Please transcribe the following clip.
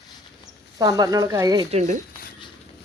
സാമ്പാറിനുള്ള കായായിട്ടുണ്ട്.